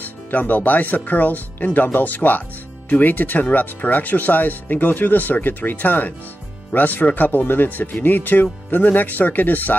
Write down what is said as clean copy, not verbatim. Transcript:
dumbbell bicep curls, and dumbbell squats. Do 8 to 10 reps per exercise and go through the circuit 3 times. Rest for a couple of minutes if you need to, then the next circuit is side.